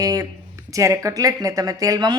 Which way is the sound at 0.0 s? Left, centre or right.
Right.